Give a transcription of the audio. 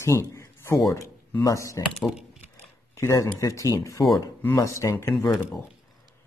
Ford Mustang. Oh, 2015 Ford Mustang convertible.